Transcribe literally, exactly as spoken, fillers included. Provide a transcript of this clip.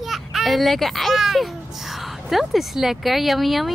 Een lekker eitje. Dat is lekker. Yummy, yummy.